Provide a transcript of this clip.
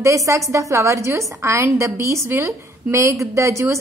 They sucks the flower juice and the bees will make the juice.